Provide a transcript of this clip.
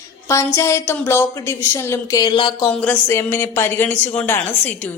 പഞ്ചായത്തും ബ്ലോക്ക് ഡിവിഷനിലും കേരള കോൺഗ്രസ് എമ്മിനെ പരിഗണിച്ചുകൊണ്ടാണ് സീറ്റ്.